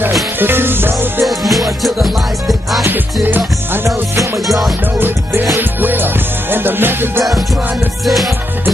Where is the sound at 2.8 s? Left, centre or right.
Right.